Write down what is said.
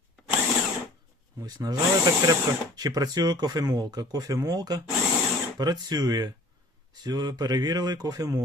Ось нажали так крепко. Чи працює кофемолка? Кофемолка працює. Все, перевірили кофемолку.